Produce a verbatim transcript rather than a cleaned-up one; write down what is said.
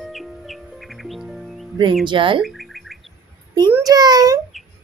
Brinjal, brinjal.